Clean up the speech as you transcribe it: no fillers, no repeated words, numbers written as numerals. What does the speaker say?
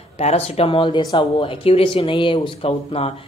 Paracetamol जैसा वो accuracy नहीं है उसका उतना।